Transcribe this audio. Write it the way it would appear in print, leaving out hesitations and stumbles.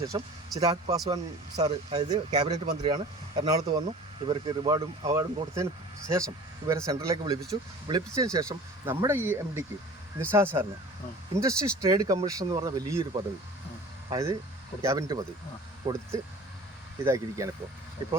ശേഷം ചിരാഗ് പാസ്വാൻ സാറ്, അതായത് ക്യാബിനറ്റ് മന്ത്രിയാണ്, എറണാകുളത്ത് വന്നു. ഇവർക്ക് റിവാർഡും അവാർഡും കൊടുത്തതിന് ശേഷം ഇവരെ സെൻട്രലിലേക്ക് വിളിപ്പിച്ചതിന് ശേഷം നമ്മുടെ ഈ MDക്ക് നിസാ സാറിന് industries trade commission എന്ന് പറഞ്ഞ വലിയൊരു പദവി, അതായത് ക്യാബിനറ്റ് പദവി കൊടുത്ത് ഇതാക്കിയിരിക്കുകയാണ് ഇപ്പോൾ.